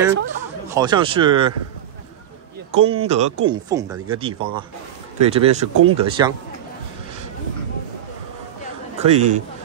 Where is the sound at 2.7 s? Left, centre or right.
Centre.